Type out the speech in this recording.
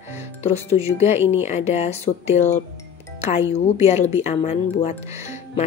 Terus tuh juga ini ada sutil kayu biar lebih aman buat.